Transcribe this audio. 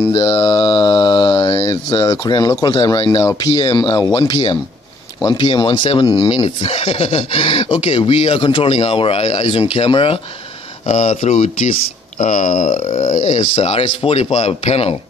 It's Korean local time right now, PM, 1 p.m. 1 p.m. 17 minutes. Okay, we are controlling our iZoom camera through this it's RS-45 panel.